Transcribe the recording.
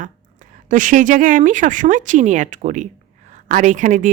তো সেই জায়গায় আমি সবসময় চিনি অ্যাড করি। আর এখানে দিয়ে